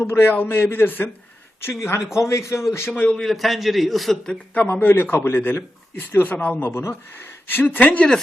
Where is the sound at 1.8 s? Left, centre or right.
Left.